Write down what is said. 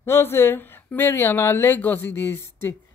Know say Mariam na Lagos e dey stay.